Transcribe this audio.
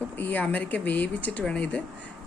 ഈ അമരിക്ക വേവിച്ചിട്ട് വേണം ഇത്.